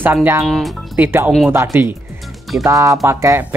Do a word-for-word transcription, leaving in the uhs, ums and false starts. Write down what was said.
Yang tidak ungu tadi. Kita pakai.